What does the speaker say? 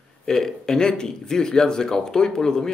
Εν έτει 2018 η πολεοδομία.